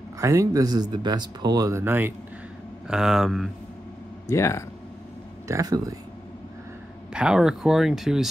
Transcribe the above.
I think this is the best pull of the night. Yeah, definitely. Power according to his